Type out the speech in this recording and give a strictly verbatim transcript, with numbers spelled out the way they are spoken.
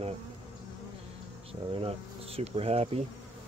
That. So they're not super happy.